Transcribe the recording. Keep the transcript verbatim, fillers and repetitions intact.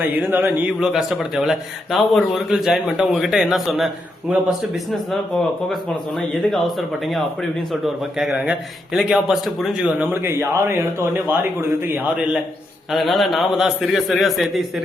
இருந்தாலும் நீ இவ்வளோ கஷ்டப்பட தேவையில்ல. நான் ஒரு ஒர்க்கில் ஜாயின் பண்ணிட்டேன். உங்ககிட்ட என்ன சொன்னேன்? உங்களை ஃபர்ஸ்ட் பிசினஸ் தான் ஃபோக்கஸ் பண்ண சொன்னேன். எதுக்கு அவசரப்பட்டீங்க அப்படி இப்படின்னு சொல்லிட்டு ஒரு பக்கம் கேட்கறாங்க. இலக்கியா, ஃபர்ஸ்ட் புரிஞ்சுக்கோ, நம்மளுக்கு யாரும் எடுத்த உடனே வாரி கொடுக்கறதுக்கு யாரும் இல்லை. அதனால நாம தான் சிறுக சிறுக சேர்த்து சிறுக.